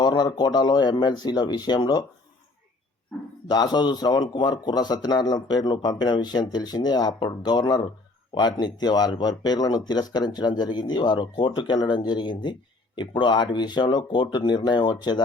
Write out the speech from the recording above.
Governor కోటాలో ఎమ్మెల్సీల విషయంలో దాసోజు శ్రవణ్ కుమార్, కుర్ర సత్యనారాయణ పేర్లు పంపిన విషయం తెలిసిందే. అప్పుడు గవర్నర్ వారి పేర్లను తిరస్కరించడం జరిగింది. వారు కోర్టుకు వెళ్ళడం జరిగింది. ఇప్పుడు వాటి విషయంలో కోర్టు నిర్ణయం వచ్చేదాకా.